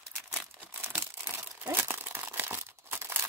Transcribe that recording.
What?